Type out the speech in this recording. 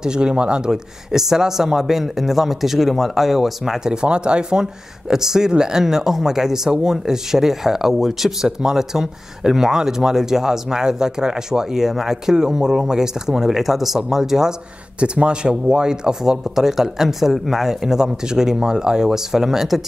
التشغيلي مال اندرويد. السلاسة ما بين النظام التشغيلي مال iOS مع تليفونات ايفون تصير لأن هم قاعد يسوون الشريحة أو ال chipset مالتهم، المعالج مال الجهاز مع الذاكرة العشوائية مع كل الأمور اللي هم قاعد يستخدمونها بالعتاد الصلب مال الجهاز تتماشى وايد أفضل بالطريقة الأمثل مع النظام التشغيلي مال iOS. فلما انت.